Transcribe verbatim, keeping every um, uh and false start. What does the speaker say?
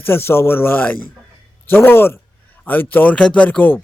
আচ্ছা চবর ভাই, চবর, আমি চবর খাইতে পারি খুব।